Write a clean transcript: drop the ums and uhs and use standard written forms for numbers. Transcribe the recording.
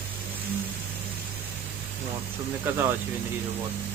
От, щоб не казали, що він ріже, от.